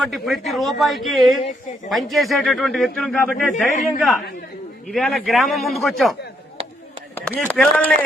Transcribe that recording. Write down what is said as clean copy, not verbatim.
ప్రతి రూపాయికి పనిచేసేటటువంటి వ్యక్తులు కాబట్టి ధైర్యంగా ఈవేళ గ్రామం ముందుకు వచ్చాం. మీ పిల్లల్ని.